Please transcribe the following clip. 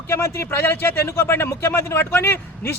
ముఖ్యమంత్రి ప్రజల చేత ఎన్నుకోబడిన ముఖ్యమంత్రిని పట్టుకొని.